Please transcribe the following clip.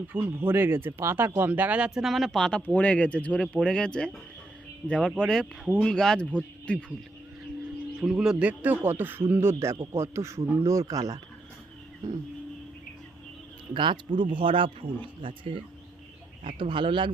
ফুল ভরে গেছে, পাতা কম দেখা যাচ্ছে না, মানে পাতা পড়ে গেছে, ঝরে পড়ে গেছে। যাওয়ার পরে ফুল গাছ ভর্তি ফুল। ফুলগুলো দেখতেও কত সুন্দর, দেখো কত সুন্দর কালার। গাছ পুরো ভরা ফুল গাছে, এত ভালো লাগছে।